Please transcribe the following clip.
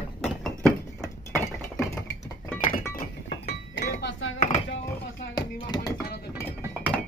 ایہہ پاسا ہیگا اچا، اوہ پاسا ہیگا نیواں، پانی سارا تے۔